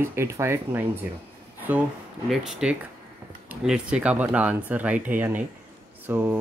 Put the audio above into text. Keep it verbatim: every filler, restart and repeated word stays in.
Eight five eight nine zero. So let's take let's check our answer right है या नहीं। सो।